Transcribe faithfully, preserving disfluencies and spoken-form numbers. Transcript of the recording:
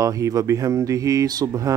وبحمده سبحان.